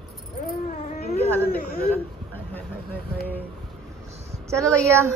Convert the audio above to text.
इनकी हालत देखो जरा। हाय हाय हाय हाय हाय। चलो भैया।